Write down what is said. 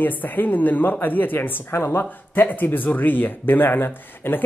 يستحيل ان المرأة ديت يعني سبحان الله تأتي بذرية، بمعنى انك.